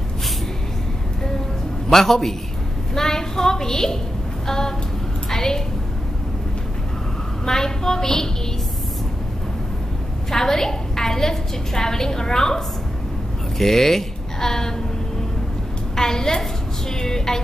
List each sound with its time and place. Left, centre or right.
1.9 s a woman's voice: centre
5.3 s a sound: centre
7.4 s a woman's voice: centre
10.3 s a woman's voice: centre
13.6 s speech: centre
16.0 s a woman's voice: centre
17.0 s a sound: centre